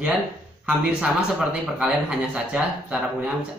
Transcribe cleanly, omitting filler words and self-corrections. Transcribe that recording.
Kemudian hampir sama seperti perkalian, hanya saja cara penggunaan.